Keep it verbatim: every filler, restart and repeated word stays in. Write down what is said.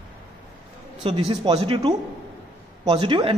So this is positive to positive and.